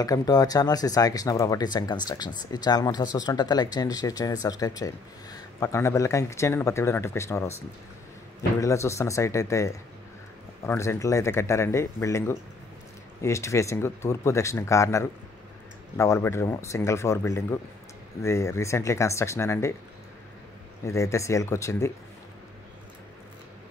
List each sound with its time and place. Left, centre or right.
0.0 s speech: centre
20.8 s speech: centre